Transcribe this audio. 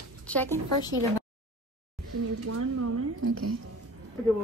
Checking for Sheila. Give me one moment. Okay.